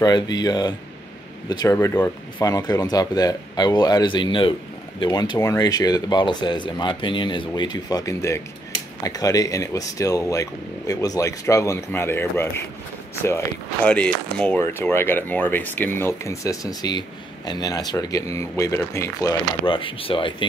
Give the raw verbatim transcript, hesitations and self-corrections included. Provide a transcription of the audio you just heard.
Try the uh, the Turbodork final coat on top of that. I will add as a note, the one-to-one ratio that the bottle says, in my opinion, is way too fucking thick. I cut it and it was still like, it was like struggling to come out of the airbrush. So I cut it more to where I got it more of a skim milk consistency, and then I started getting way better paint flow out of my brush. So I think